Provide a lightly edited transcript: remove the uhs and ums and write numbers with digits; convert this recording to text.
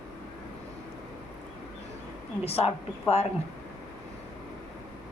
இப்படி சாப்பிட்டு பாருங்கள்.